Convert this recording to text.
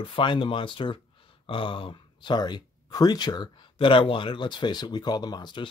Find the monster, creature that I wanted. Let's face it, we call them monsters.